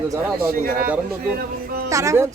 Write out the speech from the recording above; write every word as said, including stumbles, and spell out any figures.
যারা যারা নতুন তারা।